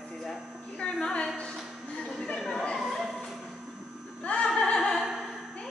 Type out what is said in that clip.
Do that. Thank you very much.